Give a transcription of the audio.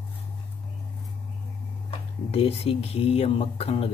देसी घी या मक्खन।